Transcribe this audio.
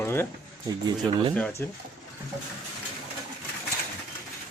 এগিয়ে চললেন। আছেন।